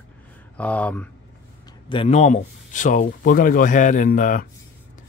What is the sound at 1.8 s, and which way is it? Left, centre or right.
Speech, left.